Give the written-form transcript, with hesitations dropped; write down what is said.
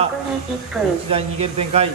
1台逃げる展開。